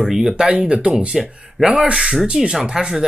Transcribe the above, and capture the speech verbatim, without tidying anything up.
是一个单一的动线。然而实际上它是在。